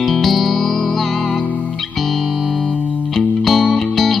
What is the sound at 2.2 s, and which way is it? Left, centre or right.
Music, left.